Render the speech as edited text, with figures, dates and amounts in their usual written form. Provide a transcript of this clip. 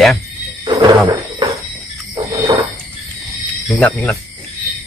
Ngon. Nikmat, nikmat.